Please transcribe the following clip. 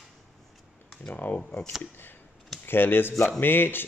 You know, I'll keep it. Careless Blood Mage.